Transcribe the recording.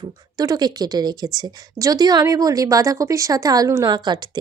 দুটোকে কেটে রেখেছে। যদিও আমি বলি বাঁধাকপির সাথে আলু না কাটতে।